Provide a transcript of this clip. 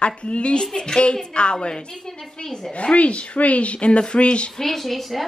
At least 8 hours. Niet in de freezer, hè? Fridge, in the fridge. Fridge is, hè?